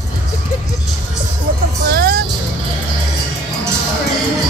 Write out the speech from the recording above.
What the fuck?